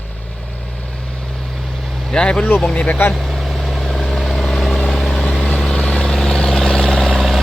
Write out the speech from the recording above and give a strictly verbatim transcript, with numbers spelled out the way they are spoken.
เดี๋ยวให้เพิ่นรูปตรงนี้ไปก่อน